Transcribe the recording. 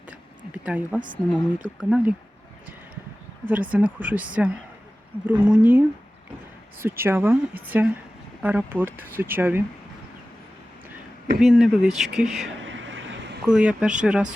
Вітаю вас на моєму YouTube каналі. Зараз я знаходжуся в Румунії, Сучава, і це аеропорт в Сучаві. Він невеличкий. Коли я перший раз